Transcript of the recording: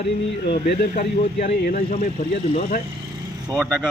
બેદરકારી હોય ત્યારે એના સામે ફરિયાદ ન થાય? 100%.